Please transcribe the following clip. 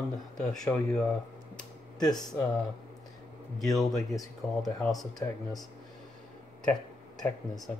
To show you this guild, I guess you call it, the House of Technus. Technus, I